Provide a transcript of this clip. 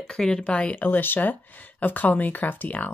Created by Alicia of Call Me Crafty Al.